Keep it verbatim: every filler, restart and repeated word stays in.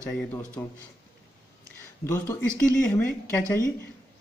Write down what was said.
चाहिए। दोस्तों दोस्तों इसके लिए हमें क्या चाहिए?